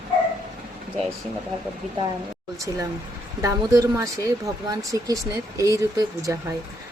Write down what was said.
জয় শ্রীমদ্ ভগবদ গীতা। বলছিলাম, দামোদর মাসে ভগবান শ্রীকৃষ্ণের এই রূপে পূজা হয়।